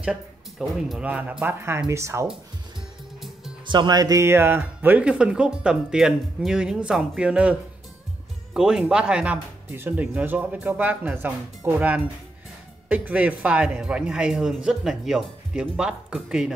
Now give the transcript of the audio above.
Chất cấu hình của loa là bass 26. Dòng này thì với cái phân khúc tầm tiền như những dòng Pioneer cấu hình bass 25 thì Xuân Đỉnh nói rõ với các bác là dòng Coran XV-Fi này đánh hay hơn rất là nhiều, tiếng bass cực kỳ là.